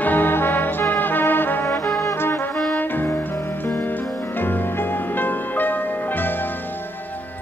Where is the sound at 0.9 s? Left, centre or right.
Left.